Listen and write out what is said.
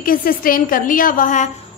से स्ट्रेन कर लिया हुआ है।